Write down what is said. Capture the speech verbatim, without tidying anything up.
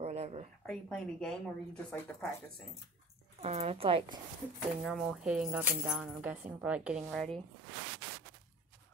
Or whatever. Are you playing the game or are you just like the practicing? Uh, it's like the normal hitting up and down, I'm guessing, for like getting ready.